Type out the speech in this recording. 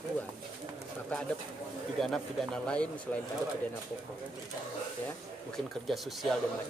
Maka ada pidana-pidana lain selain pada pidana pokok, ya, mungkin kerja sosial dan lain.